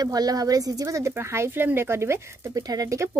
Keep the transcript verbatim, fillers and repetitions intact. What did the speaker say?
ଭଲ ଭାବରେ ସିଝିବ। ଯଦି ଆପଣ ହାଇ ଫ୍ଲେମ୍ରେ କରିବେ ତ ପିଠାଟା ଟିକେ।